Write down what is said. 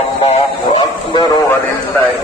الله أكبر ولله.